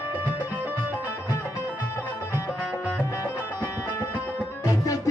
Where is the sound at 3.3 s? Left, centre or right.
Right.